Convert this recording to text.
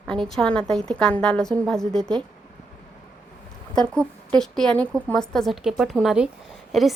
आणि छान आता इथे कांदा लसूण भाजू देते. तर खूप टेस्टी आणि खूप मस्त झटकेपट होणारी रेसिपी.